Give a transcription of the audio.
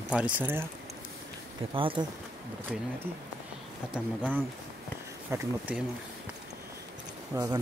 පරිසරයක් ප්‍රපාත ඔබට පේනවා ඇති. හැතැම්ම ගණන් වැටුනොත් එහෙම හොයාගන්න.